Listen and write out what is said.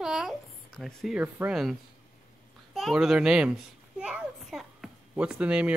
Friends. I see your friends. What are their names? What's the name of your